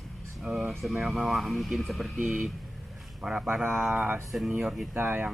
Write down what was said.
Semewah-mewah mungkin seperti para-para senior kita yang